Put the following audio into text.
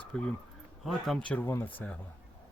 Розповім. А там червона цегла.